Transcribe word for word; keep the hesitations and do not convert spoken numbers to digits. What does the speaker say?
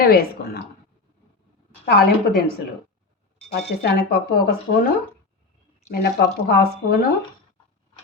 వేసుకుందాం. తాలింపు దినుసులు: పచ్చిశనగపప్పు ఒక స్పూను, మినపప్పు హాఫ్ స్పూను.